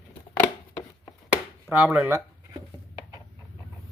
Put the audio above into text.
Problem இல்லை.